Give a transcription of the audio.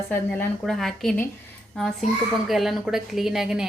ಅದನ್ನೆಲ್ಲನೂ ಕೂಡ ಹಾಕೀನಿ. Sync bunk ಎಲ್ಲನೂ ಕೂಡ ಕ್ಲೀನಾಗಿನೇ.